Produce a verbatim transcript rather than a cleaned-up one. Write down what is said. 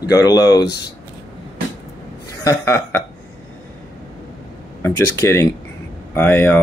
You go to Lowe's. I'm just kidding. I uh,